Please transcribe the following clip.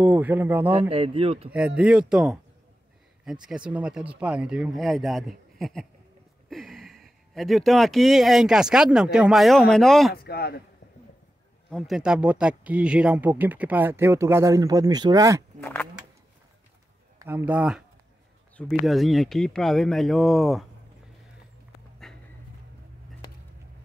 Deixa eu lembrar o nome. Edilton. Edilton. A gente esquece o nome até dos parentes, viu? É a idade. Edilton aqui é encascado, não? Tem um maior, um menor? Encascado. Vamos tentar botar aqui e girar um pouquinho, porque para ter outro gado ali não pode misturar. Uhum. Vamos dar uma subidazinha aqui para ver melhor.